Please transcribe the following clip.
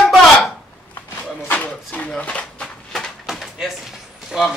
Bad! I must work, see now. Yes. What?